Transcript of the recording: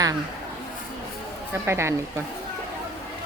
าง ก็ไปด้านนี้ก่อน